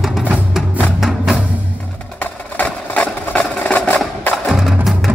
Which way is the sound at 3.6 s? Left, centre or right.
Left.